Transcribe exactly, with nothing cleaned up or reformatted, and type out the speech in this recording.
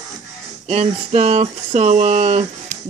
and stuff. So, uh,